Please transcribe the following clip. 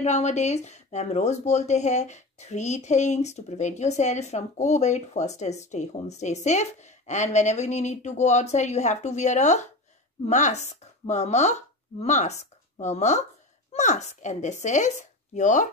Nowadays, ma'am रोज बोलते हैं three things to prevent yourself from COVID. First is stay home, stay safe. And whenever you need to go outside, you have to wear a mask. Mama, mask. Mama, mask. And this is your